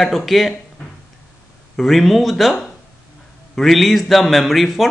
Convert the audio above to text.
That okay, release the memory for